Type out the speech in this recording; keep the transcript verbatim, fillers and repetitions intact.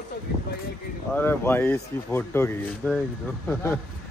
अरे भाई इसकी फोटो खींच दो एक दो।